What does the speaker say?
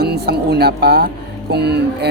Sang una pa, kung.